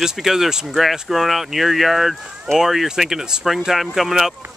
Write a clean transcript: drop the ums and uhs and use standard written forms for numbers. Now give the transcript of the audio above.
Just because there's some grass growing out in your yard, or you're thinking it's springtime coming up,